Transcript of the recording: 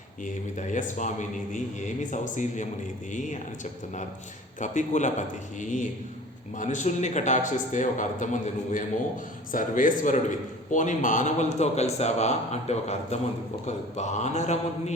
ఏమి దయస్వామి నీది, ఏమి సౌశీల్యము నీది అని చెప్తున్నారు. కపికులపతి, మనుషుల్ని కటాక్షిస్తే ఒక అర్థం ఉంది, నువ్వేమో సర్వేశ్వరుడివి, పోనీ మానవులతో కలిసావా అంటే ఒక అర్థం ఉంది. ఒక వానరముని